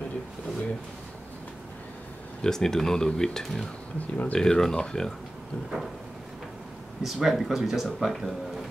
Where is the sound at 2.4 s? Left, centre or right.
Centre.